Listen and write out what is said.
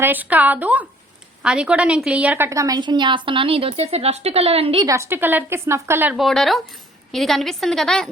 Fresh కాదు, అది కూడా నేను క్లియర్ కట్గా మెన్షన్ చేస్తున్నాను. ఇది వచ్చేసి రస్ట్ కలర్ అండి. రస్ట్ కలర్కి snuff colour border ఇది కనిపిస్తుంది కదా.